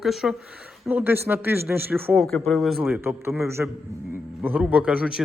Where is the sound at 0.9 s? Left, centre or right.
Right.